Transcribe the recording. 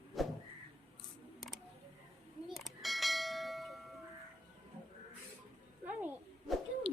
Mommy.